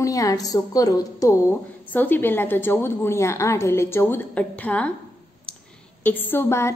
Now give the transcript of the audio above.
ગુણ્યા 800 કરો તો સૌથી પહેલાં તો 14 ગુણ્યા 8 એટલે 14 અઠ્ઠા 112.